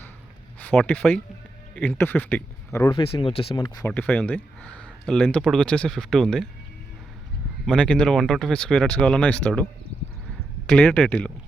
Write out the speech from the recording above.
45 into 50. Road facing వచ్చేసి మనకు 45 ఉంది. లెంత్ పొడుగు వచ్చేసి 50 ఉంది. మనకి ఇందులో 125 స్క్వేర్ యార్డ్స్ కావాలన్నా ఇస్తాడు. Clear title.